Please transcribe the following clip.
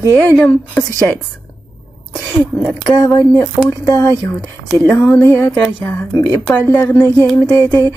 Гелем посвящается. Наковальни улетают зеленые края, биполярные медведи.